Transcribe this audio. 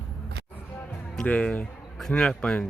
네, 큰일 날 뻔했네.